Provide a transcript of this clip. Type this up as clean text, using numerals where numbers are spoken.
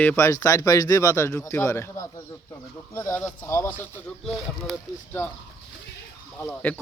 চার পাশ দিয়ে বাতাস ঢুকতে পারে। বাতাস ঢুকতে হবে, ঢুকলে দেখা যাচ্ছে হাওয়া বাতাসটা ঢুকলে আপনাদের পিসটা ভালো হয়।